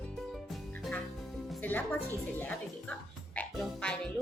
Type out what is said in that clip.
นะคะ เสร็จแล้วพอฉีกเสร็จแล้วเด็กๆก็แปะลงไปในรูป